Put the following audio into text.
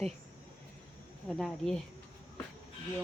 તે અને આરીએ.